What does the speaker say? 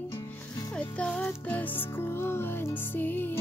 I thought the school wouldn't see.